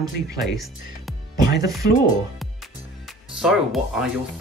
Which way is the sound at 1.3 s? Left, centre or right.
Left.